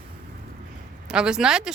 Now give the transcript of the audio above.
А ви знаєте,